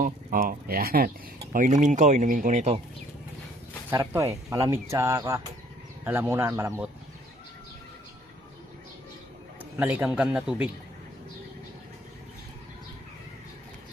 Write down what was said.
Oh, ayan. Oh, inumin ko nito. Sarap to eh. Malamig sa lalamunan, malambot. Maligamgam na tubig.